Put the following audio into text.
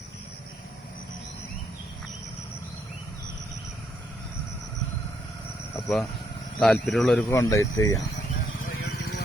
അപ്പോൾ താല്പര്യമുള്ളവർ കോണ്ടാക്ട് ചെയ്യാം.